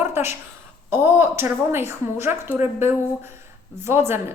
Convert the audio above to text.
Reportaż o Czerwonej Chmurze, który był wodzem.